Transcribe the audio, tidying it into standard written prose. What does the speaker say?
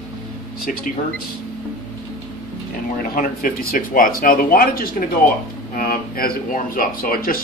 60 hertz, and we're at 156 watts. Now the wattage is going to go up as it warms up. So it just